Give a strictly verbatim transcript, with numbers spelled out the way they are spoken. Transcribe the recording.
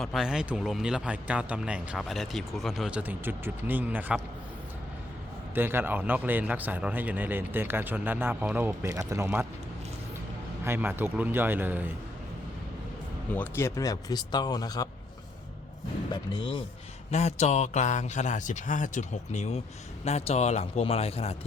ลอดภัยให้ถุงลมนิรภัย เก้า ตำแหน่งครับ Adaptive Cruise Control จะถึงจุดหยุดนิ่งนะครับ เตือนการออกนอกเลน รักษารถให้อยู่ในเลน เตือนการชนด้านหน้าพร้อมระบบเบรกอัตโนมัติ ให้มาทุกรุ่นย่อยเลย หัวเกียร์เป็นแบบคริสตัลนะครับ แบบนี้หน้าจอกลางขนาด สิบห้าจุดหก นิ้ว หน้าจอหลังพวงมาลัยขนาด